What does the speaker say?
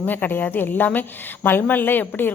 கிடையாது. எல்லாமே மல்மல்ல எப்படி.